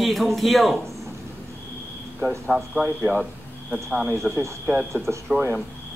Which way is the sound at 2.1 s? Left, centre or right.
Centre.